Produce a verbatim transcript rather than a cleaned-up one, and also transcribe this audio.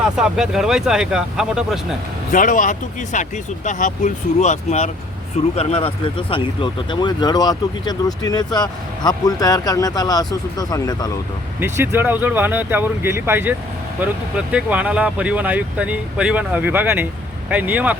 असा अपघात घडवायचा आहे का, हा मोठा प्रश्न आहे. जड वाहतुकीसाठी सुद्धा हा पूल सुरू असणार सुरू करणार असल्याचं सांगितलं होतं. त्यामुळे जड वाहतुकीच्या दृष्टीनेच हा पूल तयार करण्यात आला असं सुद्धा सांगण्यात आलं होतं. निश्चित जड अवजड वाहनं त्यावरून गेली पाहिजेत, परंतु प्रत्येक वाहनाला परिवहन आयुक्तांनी, परिवहन विभागाने काही नियम.